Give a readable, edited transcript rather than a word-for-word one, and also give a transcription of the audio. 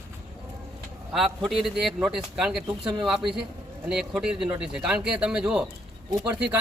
આ ખોટી રીતે એક નોટિસ, કારણ કે ટૂંક સમયમાં આપી છે અને એક ખોટી રીતે નોટિસ છે, કારણ કે તમે જુઓ ઉપરથી.